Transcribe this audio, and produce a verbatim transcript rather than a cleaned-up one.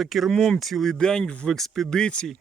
Кермом цілий день в експедиції.